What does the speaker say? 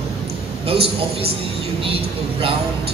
Most obviously, you need a round